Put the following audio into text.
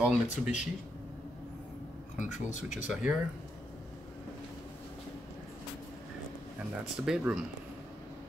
All Mitsubishi. Control switches are here. And that's the bedroom.